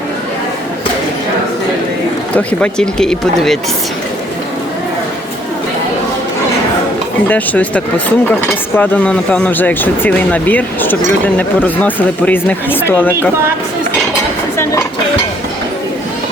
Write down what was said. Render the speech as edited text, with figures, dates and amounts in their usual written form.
То хіба тільки і подивитися. Дещо ось так по сумках поскладено, напевно, вже якщо цілий набір, щоб люди не порозносили по різних столиках. Boxes, boxes under the table.